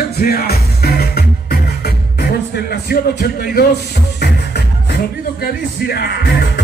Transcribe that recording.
Constelación 82, Sonido Caricia.